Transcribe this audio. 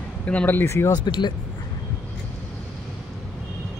ഇത് നമ്മുടെ ലിസി ഹോസ്പിറ്റൽ.